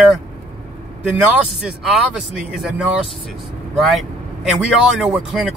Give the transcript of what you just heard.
The narcissist obviously is a narcissist, right? And we all know what clinical